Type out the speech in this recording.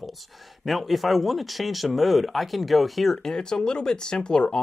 Now, if I want to change the mode, I can go here, and it's a little bit simpler.